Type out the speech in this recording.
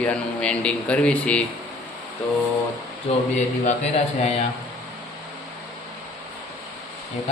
વિડીયોનું ending કરવી છે. તો જો બે દીવા કર્યા છે અહીંયા. એક.